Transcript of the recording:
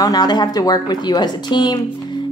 Now they have to work with you as a team.